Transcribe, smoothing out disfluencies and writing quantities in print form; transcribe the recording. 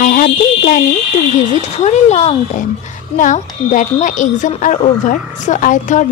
I have been planning to visit for a long time. Now that my exams are over, so I thought